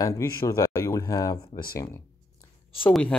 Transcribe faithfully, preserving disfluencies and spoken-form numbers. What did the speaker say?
And be sure that you will have the same name. So we have.